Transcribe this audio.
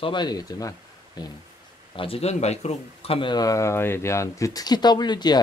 써봐야 되겠지만, 예. 아직은 마이크로 카메라에 대한 그 특히 WDR.